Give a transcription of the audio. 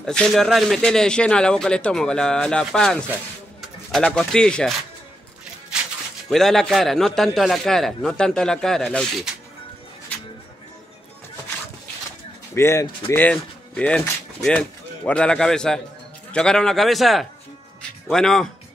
Hacelo errar, metele de lleno a la boca del estómago, a la panza, a la costilla. Cuidá la cara, no tanto a la cara, no tanto a la cara, Lauti. Bien, bien, bien, bien. Guarda la cabeza. ¿Chocaron la cabeza? Bueno.